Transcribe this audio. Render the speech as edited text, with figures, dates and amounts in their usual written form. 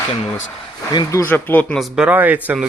Кинулось. Він дуже плотно збирається.